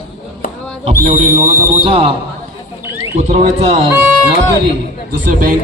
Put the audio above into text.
आपल्या वडील लोणाचा बोजा उतरवण्याचा जबाबदारी जसं बँक.